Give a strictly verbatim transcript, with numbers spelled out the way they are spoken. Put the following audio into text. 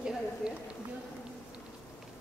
Quiera decir.